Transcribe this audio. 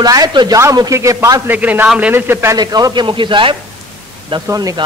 बुलाए तो जाओ मुखी के पास, लेकिन इनाम लेने से पहले कहो कि मुखी साहब दसों निकाल।